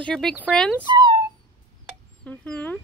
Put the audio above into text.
Your big friends? Mm-hmm.